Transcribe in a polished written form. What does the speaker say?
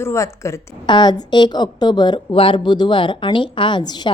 सुरुवात करते. आज 1 ऑक्टोबर, वार बुधवार आणि आज.